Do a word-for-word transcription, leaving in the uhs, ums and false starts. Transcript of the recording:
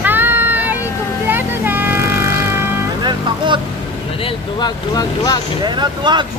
Ay! Kumpleto na! Janelle, takot! Janelle, duwag, duwag, duwag. Janelle, duwag!